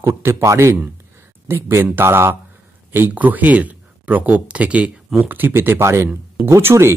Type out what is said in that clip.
করতে পারেন, দেখবেন তারা এই গ্রহের প্রকোপ থেকে মুক্তি পেতে পারেন। গোচরে।